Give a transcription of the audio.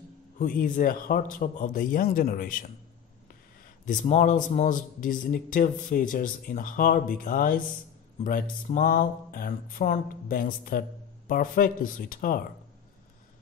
Who is a heartthrob of the young generation. This model's most distinctive features in her big eyes, bright smile, and front bangs that perfectly suit her.